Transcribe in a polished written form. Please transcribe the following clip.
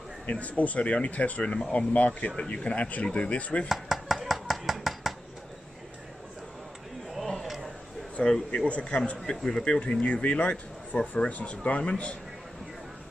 It's also the only tester on the market that you can actually do this with. So it also comes with a built-in UV light for fluorescence of diamonds.